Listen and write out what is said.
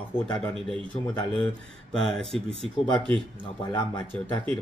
အဃိသတးဒီးန့ၣ်ဒီး ယဆိကမိၣ်သးလၢ ပစံးဘျုးစံးဖှိၣ်ဘၣ်က့ၤ ပှၤလၢအမၤစၢၤတၢ်သ့ၣ်တ